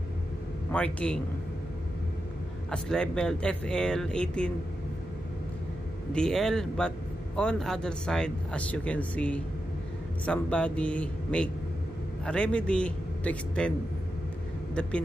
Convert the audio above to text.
Marking as labeled FL18DL, but on other side, as you can see, somebody make a remedy to extend the pin.